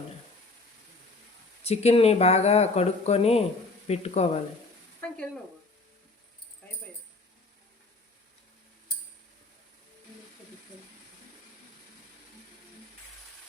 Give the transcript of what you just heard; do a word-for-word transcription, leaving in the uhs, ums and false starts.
చికెన్ని బాగా కడుక్కొని పెట్టుకోవాలి.